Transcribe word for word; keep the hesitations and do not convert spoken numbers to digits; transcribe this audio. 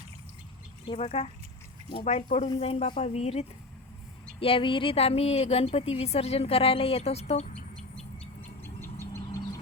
हे बघा, मोबाईल पडून जाईन बापा विहिरीत. या विहिरीत आम्ही गणपती विसर्जन करायला येत असतो.